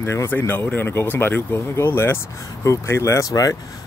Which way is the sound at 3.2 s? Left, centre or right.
Left.